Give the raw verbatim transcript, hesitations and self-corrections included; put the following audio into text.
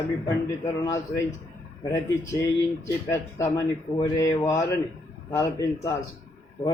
కవి పండితులను ఆశ్రయించి ప్రతి చేయించి పెట్టమని కోరేవారని తలపించాల్సి.